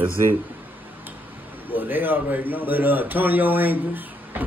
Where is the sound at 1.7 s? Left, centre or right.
Right.